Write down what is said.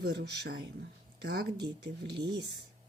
Вирушаємо? Так, діти, в ліс.